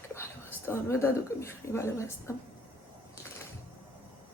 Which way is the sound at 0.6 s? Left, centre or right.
Centre.